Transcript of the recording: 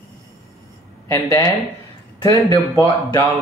And then turn the board down.